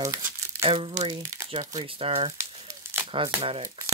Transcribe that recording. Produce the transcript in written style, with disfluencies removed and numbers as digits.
Every Jeffree Star Cosmetics.